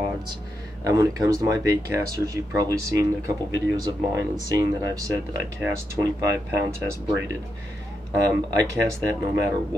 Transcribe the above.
Rods. And when it comes to my baitcasters, you've probably seen a couple videos of mine and seen that I've said that I cast 25-pound test braided. I cast that no matter